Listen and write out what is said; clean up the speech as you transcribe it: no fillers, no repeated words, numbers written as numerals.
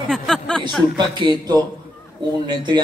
E sul pacchetto un triangolo.